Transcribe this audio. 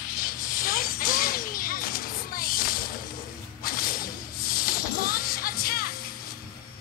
Don't An enemy has been slain. Launch attack.